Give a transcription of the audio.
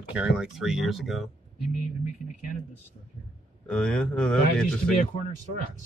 Carrying like 3 years ago. They're making a cannabis store here. Oh yeah, oh, that'll be That used to be a corner store.